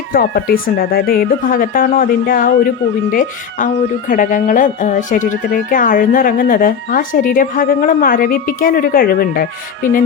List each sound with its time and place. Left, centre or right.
0.1 s speech: left